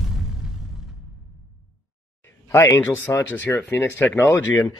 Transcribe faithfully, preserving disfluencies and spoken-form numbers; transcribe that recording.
Hi, Angel Sanchez here at Phoenix Technology, and